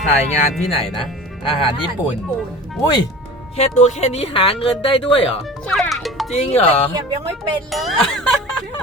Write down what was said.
ถ่ายงานที่ไหนนะ อาหารญี่ปุ่น อุ้ย แค่ตัวแค่นี้หาเงินได้ด้วยเหรอ ใช่ จริงเหรอ เกียบยังไม่เป็นเลย